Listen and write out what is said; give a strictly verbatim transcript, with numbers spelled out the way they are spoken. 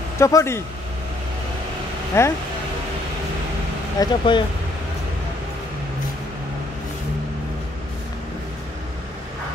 Coba di. Eh? Eh coba ya.